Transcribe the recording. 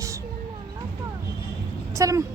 चल मग.